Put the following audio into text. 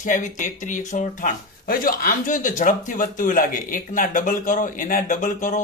28, 33, 198. હવે જો આમ જોઈએ તો ઝડપથી વધતું લાગે. એકના ડબલ કરો, એના ડબલ કરો.